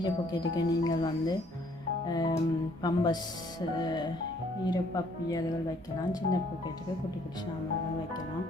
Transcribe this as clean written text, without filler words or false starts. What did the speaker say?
பொக்கெட்டுக்கு நீங்கள் வந்து பம்பஸ், ஈரப்பப்பி அதுகள் வைக்கலாம். சின்ன பொக்கெட்டுக்கு குட்டி குட்டி சாமான்கள் வைக்கலாம்.